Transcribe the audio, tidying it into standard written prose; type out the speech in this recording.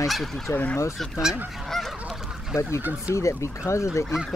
Nice with each other most of the time. But you can see that because of the